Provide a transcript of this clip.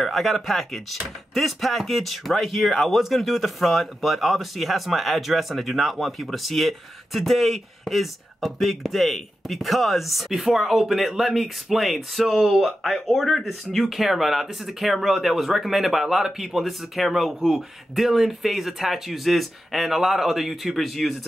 I got a package. This package right here, I was gonna do it the front, but obviously it has my address and I do not want people to see it. Today is a big day because before I open it, let me explain. So I ordered this new camera. Now this is the camera that was recommended by a lot of people, and this is a camera who Dylan FaZe Attach uses and a lot of other YouTubers use. It's